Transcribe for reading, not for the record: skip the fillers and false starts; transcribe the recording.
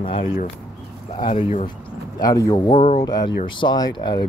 Out of your world, out of your sight, out of